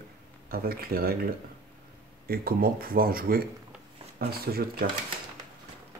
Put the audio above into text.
avec les règles et comment pouvoir jouer à ce jeu de cartes.